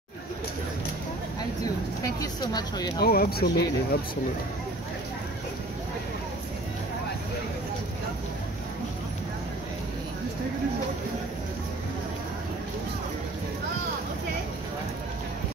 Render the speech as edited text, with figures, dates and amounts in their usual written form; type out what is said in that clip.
I do. Thank you so much for your help. Oh, absolutely, absolutely.